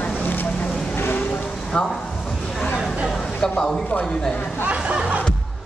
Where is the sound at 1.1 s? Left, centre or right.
Left.